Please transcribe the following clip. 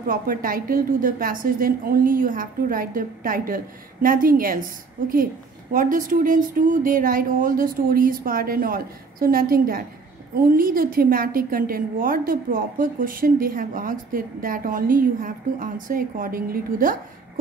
Proper title to the passage, then only you have to write the title, nothing else. Okay, what the students do, they write all the stories part and all, so nothing that. Only the thematic content, what the proper question they have asked, that only you have to answer accordingly to the